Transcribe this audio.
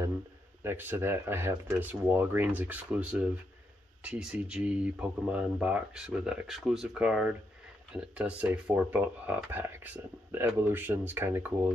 And next to that, I have this Walgreens exclusive TCG Pokemon box with an exclusive card, and it does say 4 packs, and the evolution's kind of cool.